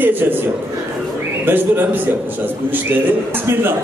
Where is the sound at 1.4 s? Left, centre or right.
Right.